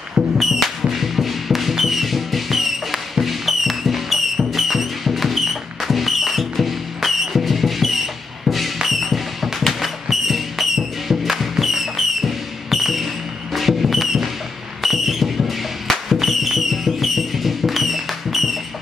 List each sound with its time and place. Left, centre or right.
0.4 s music: centre
14.8 s a sound: centre
16.1 s music: centre